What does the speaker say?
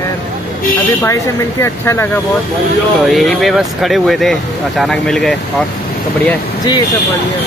अभी भाई से मिलके अच्छा लगा बहुत। तो यहीं पे बस खड़े हुए थे, अचानक मिल गए। और सब बढ़िया है? जी सब बढ़िया।